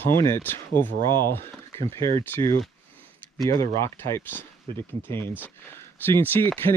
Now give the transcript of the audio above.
Component overall compared to the other rock types that it contains. So you can see it kind